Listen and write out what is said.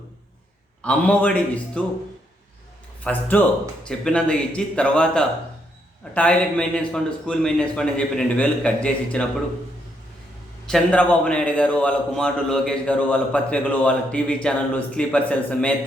అమ్మఒడి ఇస్తూ ఫస్ట్ చెప్పినంత ఇచ్చి తర్వాత toilet maintenance fund, school maintenance fund అని చెప్పి 2000 కట్ చేసి ఇచ్చినప్పుడు చంద్రబాబు నాయుడు గారు, వాళ్ళ కుమారుడు లోకేష్ గారు, వాళ్ళ పత్రికలు, వాళ్ళ టీవీ ఛానళ్ళు, స్లీపర్ సెల్స్,